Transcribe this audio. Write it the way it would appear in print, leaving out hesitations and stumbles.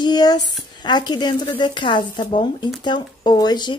Dias aqui dentro de casa, tá bom? Então, hoje